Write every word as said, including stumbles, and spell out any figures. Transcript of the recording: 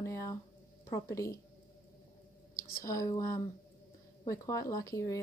Our property. So um, we're quite lucky really.